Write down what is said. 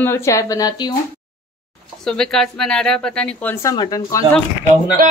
मैं चाय बनाती हूँ। सो विकास बना रहा है, पता नहीं कौन सा मटन, कौन सा।